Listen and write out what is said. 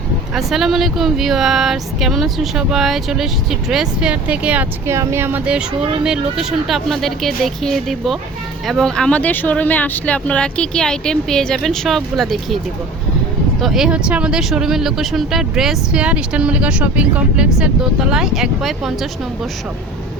আসসালামু আলাইকুম ভিউয়ার্স, কেমন আছেন সবাই? চলে এসেছি ড্রেস ফেয়ার থেকে। আজকে আমি আমাদের শোরুমের লোকেশনটা আপনাদেরকে দেখিয়ে দিব এবং আমাদের শোরুমে আসলে আপনারা কি কি আইটেম পেয়ে যাবেন সবগুলা দেখিয়ে দিব। তো এই হচ্ছে আমাদের শোরুমের লোকেশনটা, dress fair, eastern Mallika shopping কমপ্লেক্সের দোতলায় 1/50 নম্বর শপ।